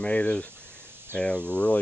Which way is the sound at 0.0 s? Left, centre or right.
Left.